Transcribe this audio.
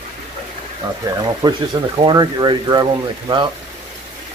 Okay, I'm gonna push this in the corner, get ready to grab them when they come out.